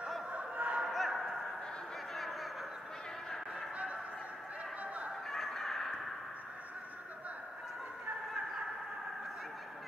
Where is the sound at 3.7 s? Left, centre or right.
Right.